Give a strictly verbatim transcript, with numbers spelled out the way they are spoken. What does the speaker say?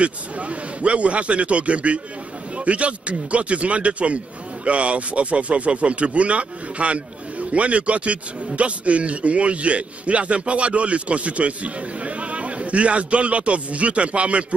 Where we have Senator Ogembe, he just got his mandate from uh, from, from, from, from tribunal, and when he got it, just in one year, he has empowered all his constituency. He has done a lot of youth empowerment.